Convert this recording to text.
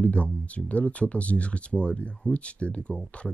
დაუმძიმდა და ცოტა ზიზღიც მოერია. ვიცი დედიკო, უთხრა.